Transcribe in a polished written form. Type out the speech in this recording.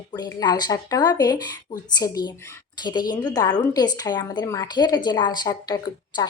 দুপুরের লাল শাকটা হবে উচ্ছে দিয়ে, খেতে কিন্তু দারুণ টেস্ট হয়। আমাদের মাঠের যে লাল শাকটা চাষ।